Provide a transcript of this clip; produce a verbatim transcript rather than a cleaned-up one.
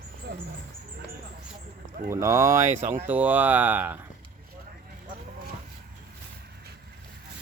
ผู้น้อยสองตัว